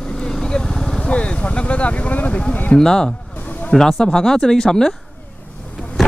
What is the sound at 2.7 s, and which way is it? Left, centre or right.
Speech, centre.